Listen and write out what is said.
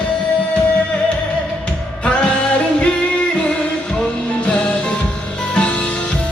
다른 길을 걷는 자들.